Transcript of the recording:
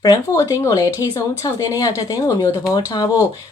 Brentford အသင်းကိုလည်းထိပ်ဆုံး6သင်းထဲကတစ်သင်းလိုမျိုးသဘောထားဖို့။